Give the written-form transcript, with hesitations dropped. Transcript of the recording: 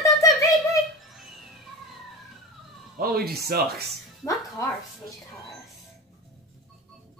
Waluigi sucks. My car. Cars.